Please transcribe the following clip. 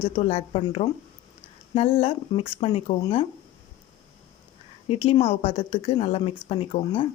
மஞ்சத்தூள் ஆட் பண்ணுறோம். நல்லா மிக்ஸ் பண்ணிக்கோங்க. இட்லி மாவு பதத்துக்கு நல்லா மிக்ஸ் பண்ணிக்கோங்க.